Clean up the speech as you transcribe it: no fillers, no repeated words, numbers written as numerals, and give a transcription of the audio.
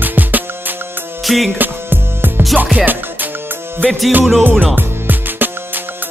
King Joker 21-1.